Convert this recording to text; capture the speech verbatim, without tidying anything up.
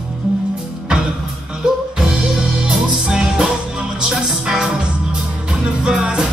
Usain Bolt, I'm a chest. Whenever I